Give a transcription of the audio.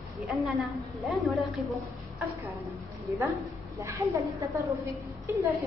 لأننا لا نراقب أفكارنا. لذا لا حل للتطرف إلا في.